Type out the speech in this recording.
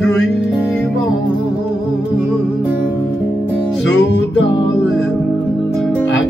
Dream on. So, darling, I